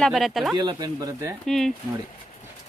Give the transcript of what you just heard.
ಬರುತ್ತಲ್ಲ? ಪಟಿಯಾಲ ಪ್ಯಾಂಟ್ ಬರುತ್ತೆ. ನೋಡಿ.